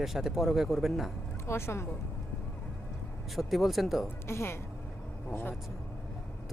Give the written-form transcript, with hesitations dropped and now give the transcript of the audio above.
সাথে পরকীয়া করবেন না? অসম্ভব। সত্যি বলছেন তো? হ্যাঁ। ও আচ্ছা।